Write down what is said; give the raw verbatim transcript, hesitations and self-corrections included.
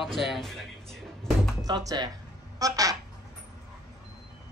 多謝，多謝。